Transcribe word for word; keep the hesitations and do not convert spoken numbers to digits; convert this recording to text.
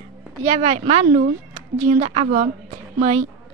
Já vai Manu, Dinda, avó, mãe.